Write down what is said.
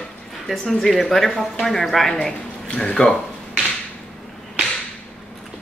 This one's either butter popcorn or rotten egg. Let's go.